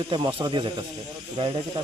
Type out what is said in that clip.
মশলা দিয়ে যাইতেছে গাড়িটা কি।